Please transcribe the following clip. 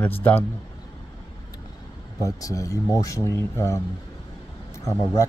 It's done. But emotionally, I'm a wreck.